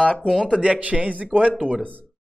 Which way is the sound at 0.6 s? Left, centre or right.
Right.